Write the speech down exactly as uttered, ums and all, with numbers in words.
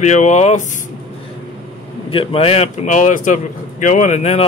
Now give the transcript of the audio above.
Off, get my amp and all that stuff going, and then